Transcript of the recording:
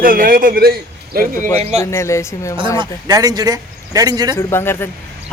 పొద్దున్నే లేచి మేము డాడీని చూడే, డాడీని చూడు. చూడు బంగారు తల్లి.